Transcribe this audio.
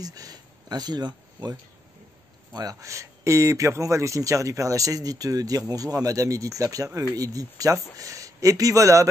Hein, Sylvain? Ouais. Voilà. Et puis après, on va aller au cimetière du Père-Lachaise, dire bonjour à Madame Edith Piaf. Et puis voilà,